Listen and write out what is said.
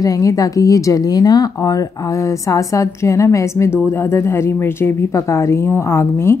रहेंगे ताकि ये जले ना। और साथ साथ जो है ना मैं इसमें 2 अदद हरी मिर्चें भी पका रही हूँ आग में।